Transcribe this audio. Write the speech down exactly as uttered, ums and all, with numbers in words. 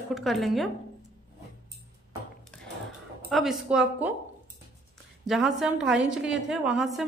Foot कर लेंगे। अब इसको आपको जहाँ से हम ढाई इंच लिए थे वहाँ से।